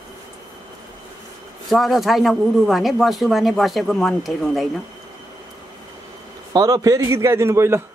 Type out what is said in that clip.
चरो छैन उडु भने बस्छु भने बसेको मन थिर हुँदैन। र फेरि गीत गाइदिनु भयो ल।